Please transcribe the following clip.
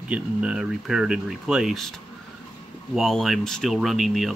getting repaired and replaced while I'm still running the